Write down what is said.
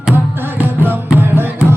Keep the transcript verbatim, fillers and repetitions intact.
തട്ടകത്തമ്മയുടെ.